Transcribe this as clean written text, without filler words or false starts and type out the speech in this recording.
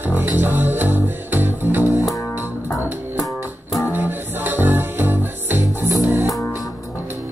Need your loving every way. And it's all I ever seem to say.